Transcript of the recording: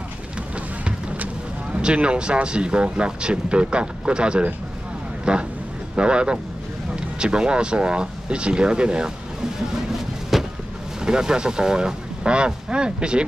1、2、3、4、5、6、7、8、9，阁差一个。来，来我来讲，一问我有线啊，你钱摕较紧的啊，你较拼速度的啊，好，你钱。